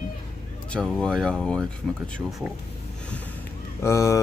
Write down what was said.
حتى هو يا هو كيف ما كتشوفوا.